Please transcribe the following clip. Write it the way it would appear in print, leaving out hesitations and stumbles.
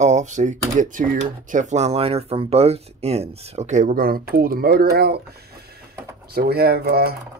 off so you can get to your Teflon liner from both ends. Okay, we're going to pull the motor out. So we have